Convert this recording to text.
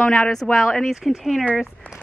Blown out as well. And these containers